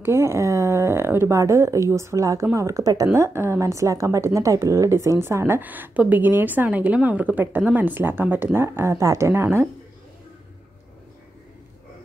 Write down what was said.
ഒരുപാട് യൂസ്ഫുള്ളാകും. അവർക്ക് പെട്ടെന്ന് മനസ്സിലാക്കാൻ പറ്റുന്ന ടൈപ്പിലുള്ള ഡിസൈൻസാണ്. ഇപ്പോൾ ബിഗിനേഴ്സ് ആണെങ്കിലും അവർക്ക് പെട്ടെന്ന് മനസ്സിലാക്കാൻ പറ്റുന്ന പാറ്റേൺ ആണ്.